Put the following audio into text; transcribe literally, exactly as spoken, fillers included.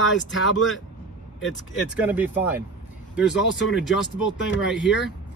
Size tablet, it's, it's gonna be fine. There's also an adjustable thing right here.